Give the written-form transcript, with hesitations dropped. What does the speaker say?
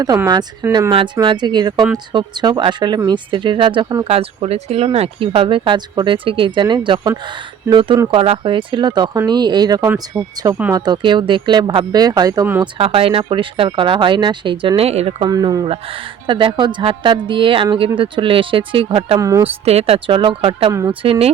তো মাঝখানে মাঝে মাঝে কীরকম ছোপ ছোপ, আসলে মিস্ত্রিরা যখন কাজ করেছিল না, কিভাবে কাজ করেছে কে জানে, যখন নতুন করা হয়েছিল তখনই এইরকম ছোপ ছোপ মতো, কেউ দেখলে ভাববে হয়তো মোছা হয় না, পরিষ্কার করা হয় না, সেই জন্যে এরকম নোংরা। তা দেখো ঝাড়টা দিয়ে আমি কিন্তু চলে এসেছি ঘরটা মুছতে। তা চলো ঘরটা মুছে নিই।